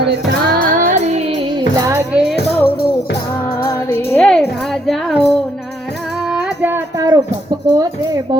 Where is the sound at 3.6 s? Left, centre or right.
Centre.